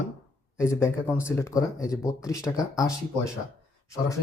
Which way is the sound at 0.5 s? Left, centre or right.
Centre.